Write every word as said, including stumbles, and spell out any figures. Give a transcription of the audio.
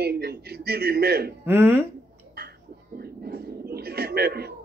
Il dit lui-même, Hmm? il dit lui-même.